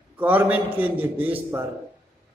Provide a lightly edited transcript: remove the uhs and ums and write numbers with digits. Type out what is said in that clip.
Government के निर्देश पर।